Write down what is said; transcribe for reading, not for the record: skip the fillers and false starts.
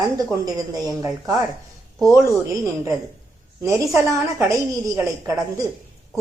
பறந்து கொண்டிருந்த எங்கள் கார் போளூரில் நின்றது. நெரிசலான கடைவீதிகளைக் கடந்து.